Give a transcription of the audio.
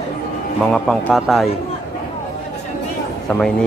Mga pangkatay sa Maynila.